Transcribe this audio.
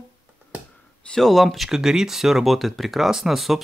Все, лампочка горит, все работает прекрасно.